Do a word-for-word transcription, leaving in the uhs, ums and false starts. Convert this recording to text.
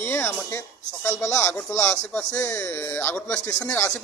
নিয়ে আমাকে সকালবেলা আগরতলা আশেপাশে, আগরতলা স্টেশনের আশেপাশে।